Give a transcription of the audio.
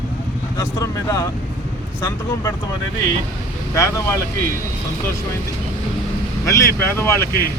దస్త్రం మీద సంతకం పెడతాం అనేది పేదవాళ్ళకి సంతోషమైంది. మళ్ళీ పేదవాళ్ళకి.